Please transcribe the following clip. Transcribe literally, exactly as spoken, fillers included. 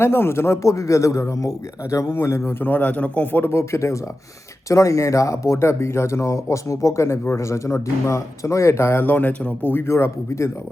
အဲ့ပြောလို့ကျွန်တော်ပေါ့ပြပြလောက်တာတော့မဟုတ်ဘူးဗျ။ဒါကျွန်တော်ပုံမှန်လည်းပြောကျွန်တော်ဒါကျွန်တော် comfortable ဖြစ်တဲ့ဥစ္စာကျွန်တော်အနေနဲ့ဒါအပေါ်တက်ပြီးဒါကျွန်တော် Osmo Pocket နဲ့ပြောတဲ့ဆိုကျွန်တော်ဒီမှာကျွန်တော်ရဲ့ dialogue နဲ့ကျွန်တော်ပို့ပြီးပြောတာပို့ပြီးတင်သွားပါ။